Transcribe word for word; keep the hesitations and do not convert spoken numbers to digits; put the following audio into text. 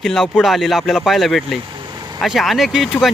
नाव पुढं आलेलं आपल्याला पाहायला भेटले. असे अनेक इच्छुकांचे.